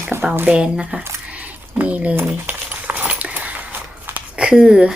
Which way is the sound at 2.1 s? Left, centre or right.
Right.